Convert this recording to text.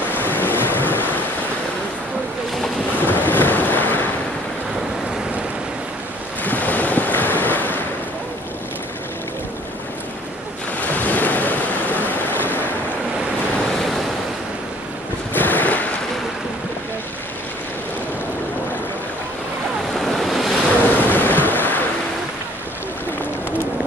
(no speech)